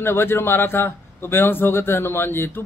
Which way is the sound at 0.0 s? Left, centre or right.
Left.